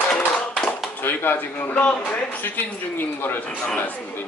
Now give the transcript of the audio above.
저희가 지금 추진 중인 거를 잠깐 말씀드리면.